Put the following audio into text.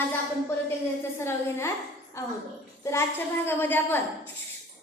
आज आपण परत एकदा याचा सराव घेणार आहोत. तर आजच्या भागामध्ये आपण